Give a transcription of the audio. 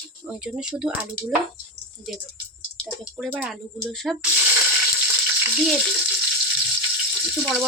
ওই জন্য শুধু আলুগুলো দেবো। তারপর করে এবার আলুগুলো সব দিয়ে দিই। একটু বড়।